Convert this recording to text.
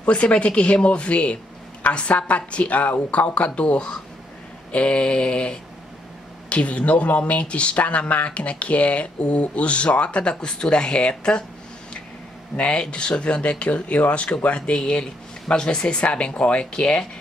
Você vai ter que remover o calcador que normalmente está na máquina, que é o J da costura reta, né? Deixa eu ver onde é que eu acho que eu guardei ele, mas vocês sabem qual é que é.